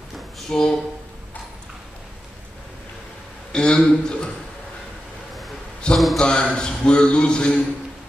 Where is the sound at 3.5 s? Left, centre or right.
Centre.